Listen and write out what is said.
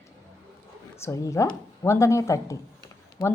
So ಈಗ ಒಂದನೇ ತಟ್ಟಿ.